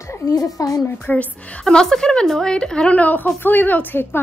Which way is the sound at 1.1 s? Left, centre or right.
Left.